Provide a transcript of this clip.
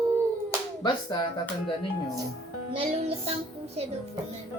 Basta, tatandaan ninyo, Nalulutang po siya daw po.